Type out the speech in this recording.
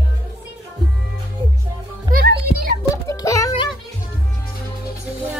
You need to flip the camera.